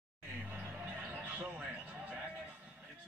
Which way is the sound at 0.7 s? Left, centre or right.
Right.